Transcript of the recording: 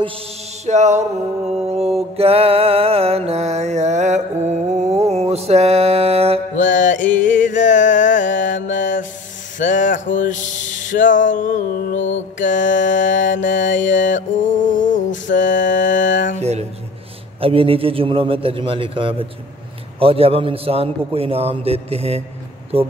الشر كان يئوسا। وإذا مسه الشر كان يئوسا। चलो जी, अब ये नीचे जुमलों में तर्जुमा लिखा है बच्चे। और जब हम इंसान को कोई इनाम देते हैं तो।